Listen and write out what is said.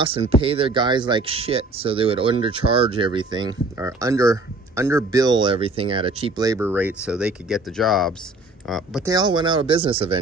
And pay their guys like shit so they would undercharge everything or underbill everything at a cheap labor rate so they could get the jobs. But they all went out of business eventually.